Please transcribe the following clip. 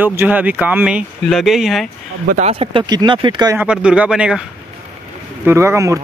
लोग जो है अभी काम में लगे ही हैं। आप बता सकते हो कितना फीट का यहाँ पर दुर्गा बनेगा, दुर्गा का मूर्ति?